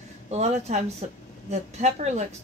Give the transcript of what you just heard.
A lot of times the pepper looks